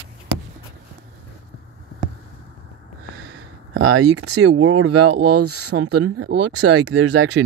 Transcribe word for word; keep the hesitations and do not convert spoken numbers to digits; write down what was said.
Uh, you can see a World of Outlaws something. It looks like there's actually